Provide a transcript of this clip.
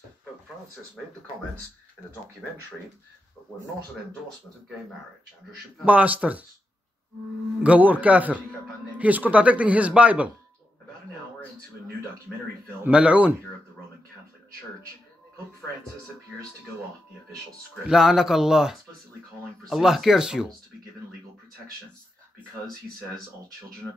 Pope Francis made the comments in a documentary, but were not an endorsement of gay marriage. Andrew Chappelle. Bastard. Gawur kafir. He is contradicting his Bible. About an hour into a new documentary film ملعون. Leader of the Roman Catholic Church, Pope Francis appears to go off the official script. لعنك الله. Explicitly calling for same-sex Allah curse you. couples to be given legal protection because he says all children of